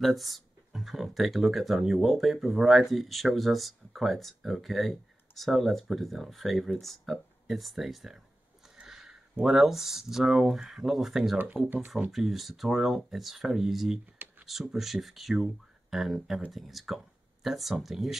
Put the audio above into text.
Let's take a look at our new wallpaper variety. Shows us quite okay. So let's put it in our favorites. Up, it stays there. What else? So a lot of things are open from previous tutorial. It's very easy. Super Shift Q and everything is gone. That's something you